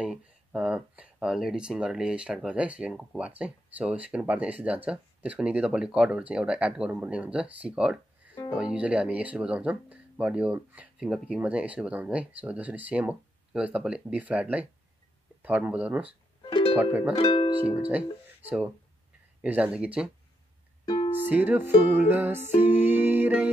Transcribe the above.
Ladies सिङ्गरले start गर्छ है सेकेन्डको part चाहिँ। So second part चाहिँ यसरी जान्छ। त्यसको निम्ति तपाईँले कर्डहरू चाहिँ एउटा एड गर्नुपर्ने हुन्छ, सी कर्ड। अब युजली हामी यसरी बजाउँछौँ, बट यो फिङ्गर पिकिङमा चाहिँ यसरी बजाउँछ है। सो जसरी सेम हो, यो तपाईँले बी फ्ल्याटलाई थर्डमा बजाउनुहोस्, थर्ड फ्रेटमा सी हुन्छ है। सो यसरी जान्छ गीत चाहिँ। शिर फुल सिरै।